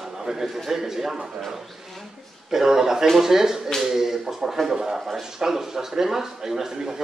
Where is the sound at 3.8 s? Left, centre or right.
Centre.